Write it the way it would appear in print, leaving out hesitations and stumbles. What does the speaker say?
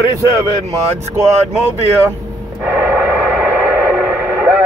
47 Mod Squad Mobile.